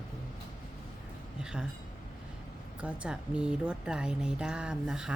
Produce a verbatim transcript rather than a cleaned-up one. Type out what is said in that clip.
นะคะ ก็จะมีลวดลายในด้ามนะคะ